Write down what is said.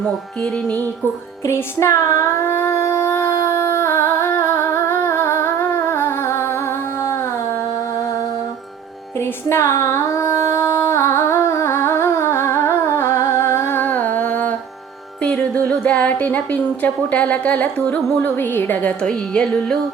మొక్కిరి నీకు కృష్ణ. కృష్ణ. పిరుదులు దాటిన పించపుటలకల తురుములు వీడగ తొయ్యలులు.